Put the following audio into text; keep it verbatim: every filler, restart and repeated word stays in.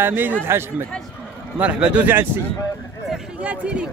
حميد ولد الحاج أحمد، مرحبا، دوزي على السيد. تحياتي لك.